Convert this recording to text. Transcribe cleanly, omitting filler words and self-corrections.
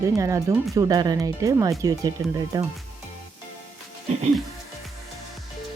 ഞാനതും ചൂടാറാനായിട്ട് മാറ്റി വെച്ചിട്ടുണ്ട് കേട്ടോ.